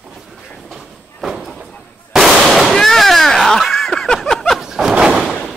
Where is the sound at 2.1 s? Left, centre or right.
Centre.